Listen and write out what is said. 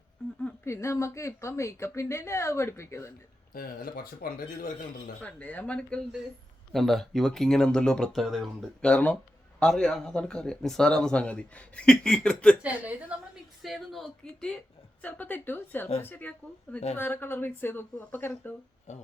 പിന്നെ നമുക്ക് ഇപ്പൊ മേക്കപ്പിന്റെ പഠിപ്പിക്കുന്നുണ്ട്. അല്ല, പക്ഷെ പണ്ടേ ചെയ്ത് വരക്കലുണ്ടല്ലോ. പണ്ടേ ഞാൻ മനക്കലുണ്ട്. കണ്ട, ഇവക്ക് ഇങ്ങനെ എന്തെല്ലോ പ്രത്യേകതകളുണ്ട്. കാരണം അറിയാം, അതെനിക്കറിയാം, നിസ്സാരാന്ന സംഗതി. ചില ഇത് നമ്മൾ മിക്സ് ചെയ്ത് നോക്കിയിട്ട് ചിലപ്പോ തെറ്റു, ചിലപ്പോ ശരിയാക്കൂ. എന്നിട്ട് വേറെ കളർ മിക്സ് ചെയ്ത് നോക്കൂ, അപ്പൊ കറക്റ്റ്.